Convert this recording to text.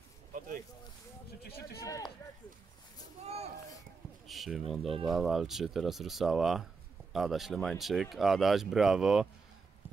Szymon Doba walczy, teraz Rusała. Adaś Lemańczyk, Adaś, brawo.